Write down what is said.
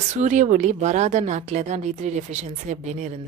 சூரிய ஒளி வராத நாட்டில் தான் D3 deficiency அப்படின்னு இருந்தது.